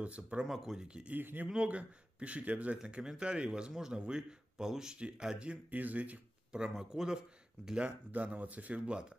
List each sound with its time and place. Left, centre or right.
0.0 s speech: right
0.5 s speech: centre
0.7 s speech: right
1.1 s speech: right
1.5 s speech: right
2.9 s speech: right
4.6 s speech: centre
5.7 s speech: right
6.5 s speech: centre
8.1 s speech: right